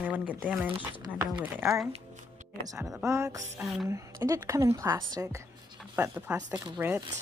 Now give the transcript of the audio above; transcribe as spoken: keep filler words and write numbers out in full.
They wouldn't get damaged, and I know where they are. It's out of the box. Um, it did come in plastic, but the plastic ripped.